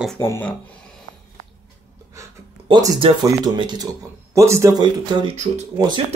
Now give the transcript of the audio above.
Of one man. What is there for you to make it open? What is there for you to tell the truth? Once you